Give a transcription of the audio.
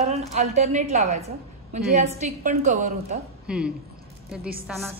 कारण अल्टरनेट लावायचं म्हणजे या स्टिक पण कव्हर होतात. ते दिसताना.